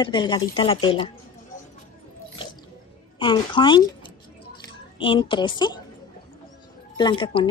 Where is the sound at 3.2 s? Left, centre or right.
Centre.